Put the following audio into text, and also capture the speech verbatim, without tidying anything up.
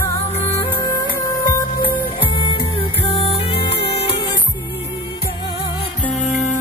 Mất em thơ xin đã.